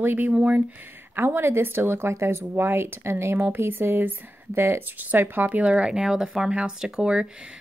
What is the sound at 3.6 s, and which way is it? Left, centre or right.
Speech, right.